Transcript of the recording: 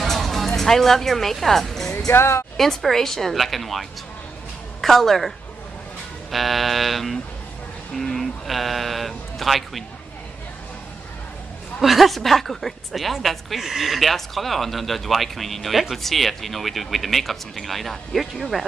I love your makeup. There you go. Inspiration. Black and white. Color. Drag queen. Well, that's backwards. Yeah, that's great. There's color on the drag queen, you know, you could see it, you know, with the makeup, something like that. You're right.